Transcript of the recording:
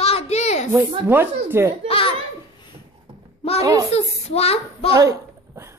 This. Wait, what did? Medusa Swamp Bob.